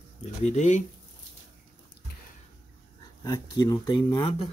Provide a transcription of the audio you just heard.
Eu virei. Aqui não tem nada.